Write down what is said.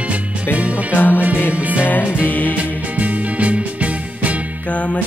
เป็นเพราะกามเทพผู้แสนดี กาม